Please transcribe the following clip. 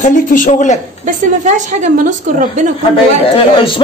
خليك في شغلك. بس ما فيهاش حاجة اما نذكر ربنا كل وقت يعني.